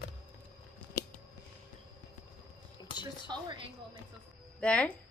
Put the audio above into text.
The taller angle makes us. There.